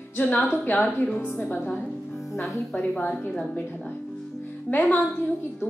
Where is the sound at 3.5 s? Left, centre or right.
Left.